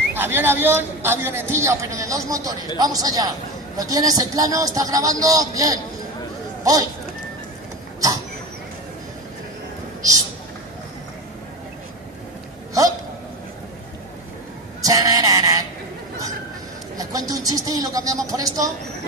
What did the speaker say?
Avión, avión, avionetilla, pero de dos motores. Vamos allá. ¿Lo tienes el plano? ¿Estás grabando? Bien. Voy. Hop. ¿Les cuento un chiste y lo cambiamos por esto?